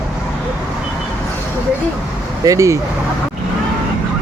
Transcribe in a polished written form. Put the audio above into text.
Ready.